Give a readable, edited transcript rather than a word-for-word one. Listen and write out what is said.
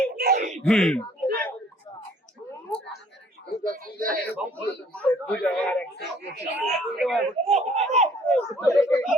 হুম।